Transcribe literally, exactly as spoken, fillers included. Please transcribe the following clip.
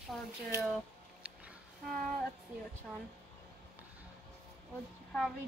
I'll do, uh, let's see which one. We'll probably